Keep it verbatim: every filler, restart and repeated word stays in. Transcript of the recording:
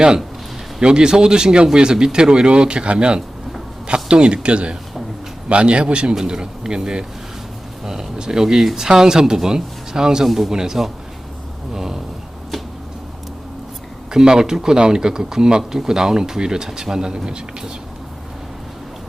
여기 소후두신경 부위에서 밑으로 이렇게 가면 박동이 느껴져요. 많이 해보신 분들은. 근데 어, 그래서 여기 상항선 부분, 상항선 부분에서 어, 근막을 뚫고 나오니까 그 근막 뚫고 나오는 부위를 자침한다는 거죠. 이렇게 하죠.